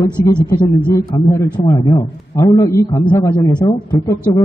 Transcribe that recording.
원칙이 지켜졌는지 감사를 청원하며 아울러 이 감사 과정에서 불법적으로.